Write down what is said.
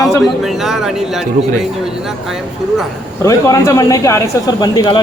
भाऊबीज मिळणार आणि लाडकी बहीण योजना कायम सुरू राहणार. रोहित पवारांचं म्हणणं आहे की RSSवर बंदी घाला.